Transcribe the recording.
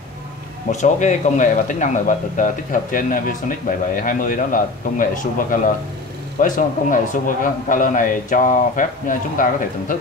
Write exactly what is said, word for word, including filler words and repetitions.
Một số cái công nghệ và tính năng nổi bật được tích hợp trên ViewSonic bảy bảy hai mươi đó là công nghệ Super Color. Với công nghệ Super Color này cho phép chúng ta có thể thưởng thức.